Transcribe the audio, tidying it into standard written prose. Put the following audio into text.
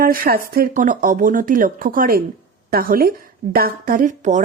স্বাস্থ্যের কোনো অবনতি লক্ষ্য করেন, তাহলে ডাক্তারের।